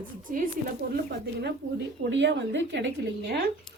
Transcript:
சில பொருள் பார்த்திங்கன்னா பொடியாக வந்து கிடைக்கலைங்க.